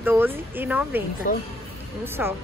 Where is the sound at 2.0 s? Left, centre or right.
Centre.